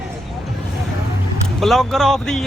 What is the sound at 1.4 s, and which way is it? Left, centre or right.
Speech, centre.